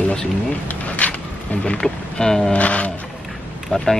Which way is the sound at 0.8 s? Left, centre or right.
Left.